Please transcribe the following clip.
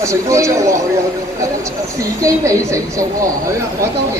成哥真係話佢有時機未成熟喎，佢我當其。